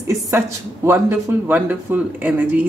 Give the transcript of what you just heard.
Is such wonderful, wonderful energy.